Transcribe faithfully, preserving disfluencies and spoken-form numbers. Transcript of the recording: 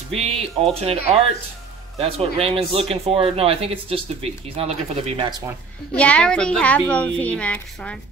V, alternate art. That's what Raymond's looking for. No, I think it's just the V. He's not looking for the V MAX one. Yeah, I already have V. a V MAX one.